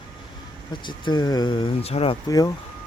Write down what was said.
어쨌든 잘 왔고요.